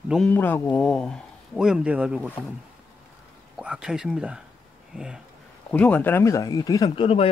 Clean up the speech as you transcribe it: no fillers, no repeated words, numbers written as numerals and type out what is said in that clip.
녹물하고 오염돼 가지고 지금 꽉 차 있습니다. 예. 구조가 간단합니다. 이게 더 이상 뜯어봐야.